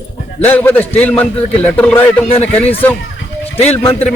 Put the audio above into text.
లేకపోతే స్టీల్ మంత్రికి లెటర్లు రాయటం కానీ, కనీసం స్టీల్ మంత్రి.